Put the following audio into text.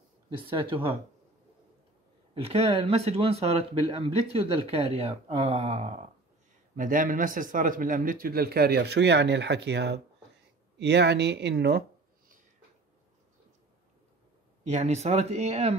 لساته هذا. ال message وين صارت؟ بال amplitude لل carrier. ما دام ال message صارت بال amplitude لل carrier، شو يعني الحكي هذا؟ يعني انه يعني صارت AM.